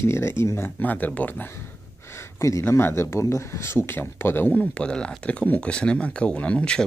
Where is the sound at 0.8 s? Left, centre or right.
Left.